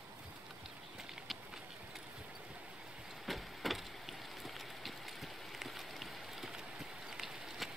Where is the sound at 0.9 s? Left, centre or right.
Centre.